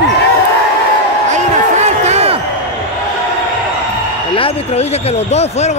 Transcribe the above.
Hay una falta. El árbitro dice que los dos fueron.